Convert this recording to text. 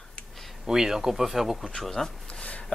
Oui, donc on peut faire beaucoup de choses, hein.